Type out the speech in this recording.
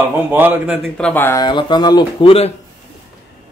Vambora que nós tem que trabalhar. Ela tá na loucura.